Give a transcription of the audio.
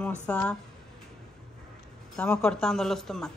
Estamos cortando los tomates.